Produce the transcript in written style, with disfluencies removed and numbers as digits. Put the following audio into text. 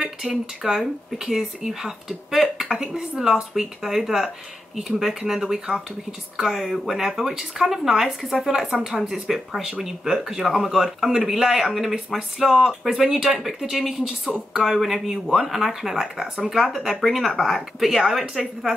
Booked in to go because you have to book. I think this is the last week though that you can book, and then the week after we can just go whenever, which is kind of nice because I feel like sometimes it's a bit of pressure when you book because you're like, oh my god, I'm gonna be late, I'm gonna miss my slot. Whereas when you don't book the gym, you can just sort of go whenever you want, and I kind of like that. So I'm glad that they're bringing that back. But yeah, I went today for the first